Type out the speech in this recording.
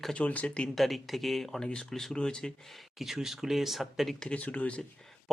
চলছে 3 তারিখ থেকে অনেক স্কুলে শুরু হয়েছে, কিছু স্কুলে 7 তারিখ থেকে শুরু হয়েছে।